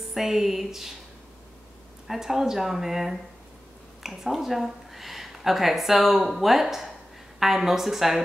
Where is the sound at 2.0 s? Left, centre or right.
Centre.